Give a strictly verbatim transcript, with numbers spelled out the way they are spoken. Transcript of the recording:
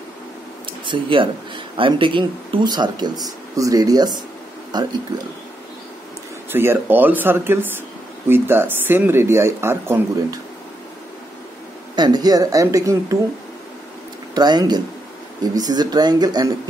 So here I am taking two circles whose radius are equal. So here all circles with the same radii are congruent. And here I am taking two triangle. A B C is a triangle and